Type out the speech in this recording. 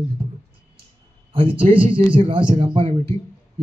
చెప్పాడు. అది చేసి చేసి రాసి రంపాన పెట్టి.